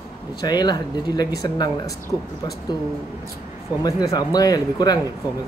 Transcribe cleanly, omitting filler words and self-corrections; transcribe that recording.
Dia cair lah, jadi lagi senang nak scoop. Lepas tu performance dia sama ya, lebih kurang je performance.